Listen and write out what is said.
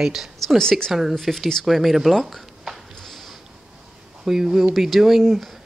It's on a 650 square metre block. We will be doing